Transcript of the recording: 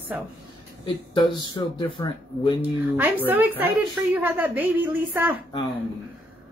So it does feel different when you. I'm so excited for you have that baby, Lisa.